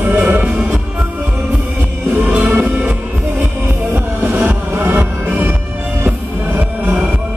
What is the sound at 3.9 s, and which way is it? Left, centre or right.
Music, right.